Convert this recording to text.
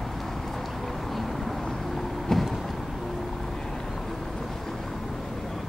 (no speech)